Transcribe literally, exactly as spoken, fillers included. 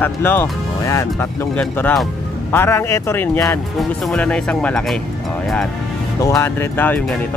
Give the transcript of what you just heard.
Tatlo. O yan, tatlong ganito raw. Parang ito rin yan, kung gusto mo lang na isang malaki. O yan, two hundred daw yung ganito.